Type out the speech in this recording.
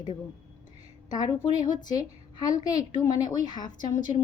দেবো। তার উপরে হচ্ছে হালকা একটু, মানে ওই হাফ চামচের।